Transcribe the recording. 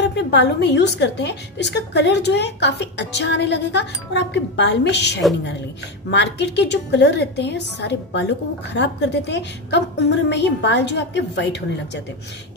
अपने बालों में यूज करते हैं तो इसका कलर जो है काफी अच्छा आने लगेगा और आपके बाल में शाइनिंग आने लगेगी। मार्केट के जो कलर रहते हैं सारे बालों को वो खराब कर देते हैं, कम उम्र में ही बाल जो आपके व्हाइट होने लग जाते हैं।